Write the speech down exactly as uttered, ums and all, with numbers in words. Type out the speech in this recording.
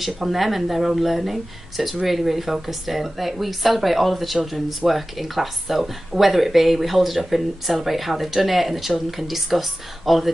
On them and their own learning, so it's really, really focused in. They, we celebrate all of the children's work in class, so whether it be we hold it up and celebrate how they've done it and the children can discuss all of the